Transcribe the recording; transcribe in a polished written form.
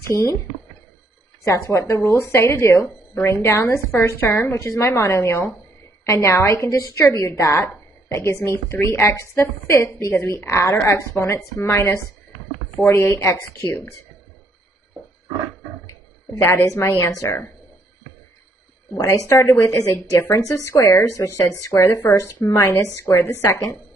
So that's what the rules say to do. Bring down this first term, which is my monomial, and now I can distribute that. That gives me 3x to the fifth, because we add our exponents, minus 48x cubed. That is my answer. What I started with is a difference of squares, which said square the first minus square the second.